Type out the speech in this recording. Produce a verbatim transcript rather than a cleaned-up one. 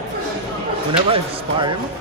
Whenever I spar him,